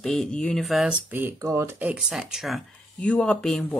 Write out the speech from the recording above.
Be it the universe, be it God, etc. You are being